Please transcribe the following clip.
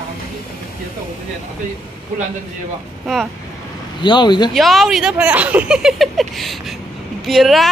ꯇꯦꯁ ꯇꯧꯕꯗ ꯍꯦꯟꯅ ꯑꯇꯩ ꯐꯨꯜ ꯍꯟꯖꯟꯁꯦꯕ꯫ ꯌꯥꯎꯔꯤꯗ꯫ ꯌꯥꯎꯔꯤꯗ ꯐꯅꯌꯥꯝ꯫ ꯕꯦꯔꯥ꯫